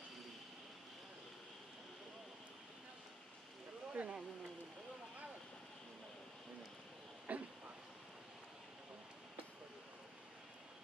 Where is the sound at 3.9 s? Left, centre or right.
Right.